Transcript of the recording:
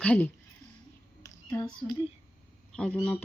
खाली. असू दे. अजून आता.